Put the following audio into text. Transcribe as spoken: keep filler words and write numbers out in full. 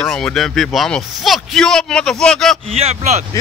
Wrong with them people. I'ma fuck you up, motherfucker. Yeah, blood.